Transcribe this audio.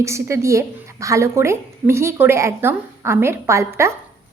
মিক্সিতে দিয়ে ভালো করে মিহি করে একদম আমের পাল্পটা।